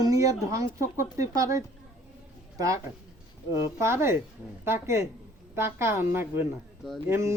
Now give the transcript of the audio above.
দুনিয়া ধ্বংস করতে পারে, তাকে টাকা লাগবে না, এমনি।